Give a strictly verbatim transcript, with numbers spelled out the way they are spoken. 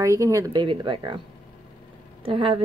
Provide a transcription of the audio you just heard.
You can hear the baby in the background. They're having